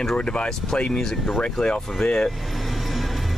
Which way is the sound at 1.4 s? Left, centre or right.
Left.